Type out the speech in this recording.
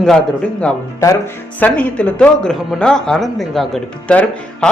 దృఢంగా ఉంటారు. సన్నిహితులతో గృహమున ఆనందంగా గడుపుతారు.